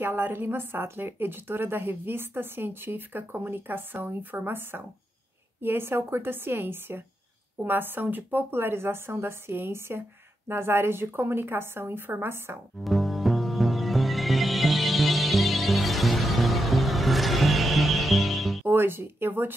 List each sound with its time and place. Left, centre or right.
0.0 s a woman's voice: right
12.8 s music: centre
18.6 s speech: right